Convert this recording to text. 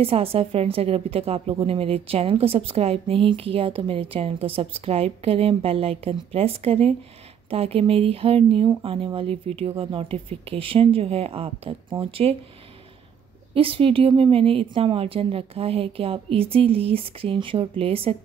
साथ साथ फ्रेंड्स, अगर अभी तक आप लोगों ने मेरे चैनल को सब्सक्राइब नहीं किया तो मेरे चैनल को सब्सक्राइब करें, bell icon press करें ताकि मेरी हर न्यू आने वाली वीडियो का नोटिफिकेशन जो है आप तक पहुंचे। इस वीडियो में मैंने इतना मार्जिन रखा है कि आप इजीली स्क्रीनशॉट ले सकते।